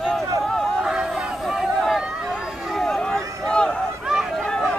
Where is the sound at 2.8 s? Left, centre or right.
Centre.